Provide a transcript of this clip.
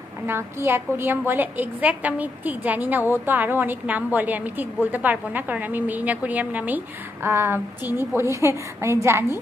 না কি অ্যাকোরিয়াম বলে এক্স্যাক্ট আমি ঠিক জানি না, ও তো আরও অনেক নাম বলে, আমি ঠিক বলতে পারবো না, কারণ আমি মেরিন অ্যাকোরিয়াম নামেই চিনি পড়ে মানে জানি।